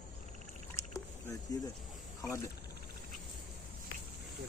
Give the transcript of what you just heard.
দিয়ে দে, খাবার দে।